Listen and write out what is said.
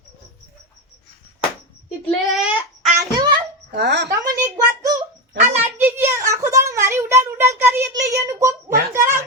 એટલે આગેવાન, હા. તમને એક વાત કહું, આ લાડજીજી આખો દાડો મારી ઉડાન ઉડાન કરી એટલે એનું કોક બંધ કરાવ.